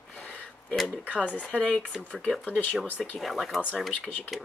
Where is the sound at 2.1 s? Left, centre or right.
Centre.